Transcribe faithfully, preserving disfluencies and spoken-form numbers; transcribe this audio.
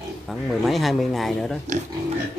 Khoảng mười mấy hai mươi ngày nữa đó.